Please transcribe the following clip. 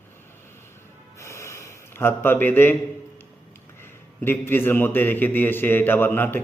হাত পা বেঁধে ডিপ ফ্রিজের মধ্যে রেখে দিয়ে সে এটা আবার নাটক।